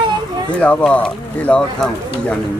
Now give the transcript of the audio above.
ที่เราบอกที่เราทำอีกอย่างหนึ่ง